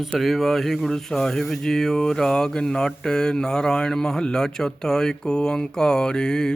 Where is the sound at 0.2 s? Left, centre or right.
Centre.